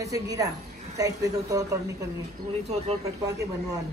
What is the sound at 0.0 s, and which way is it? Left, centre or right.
Speech, centre.